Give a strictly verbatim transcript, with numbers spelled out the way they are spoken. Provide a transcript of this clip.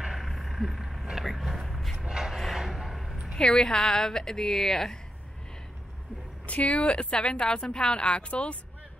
Whatever. Here we have the two seven thousand pound axles.